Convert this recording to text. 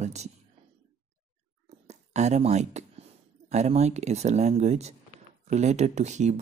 Aramaic. Aramaic is a language related to Hebrew.